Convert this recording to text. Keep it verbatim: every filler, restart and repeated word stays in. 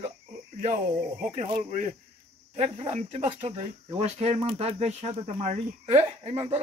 Já o rock and roll, pega pra mim, tem bastante aí. Eu acho que é a Irmandade da Enxada da Maria. É, a Irmandade.